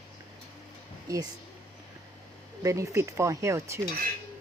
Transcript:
Is benefit for health too.